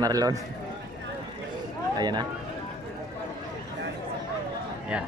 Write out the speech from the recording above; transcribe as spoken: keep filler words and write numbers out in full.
Marlon. Ayan na. Ayan.